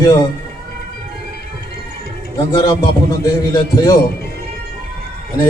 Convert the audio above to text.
ગંગારામ બાપુનો દેહ વિલય થયો અને.